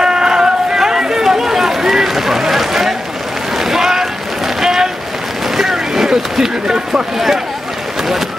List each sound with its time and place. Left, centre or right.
0.0 s run: centre
3.5 s boat: centre
5.6 s a sound: centre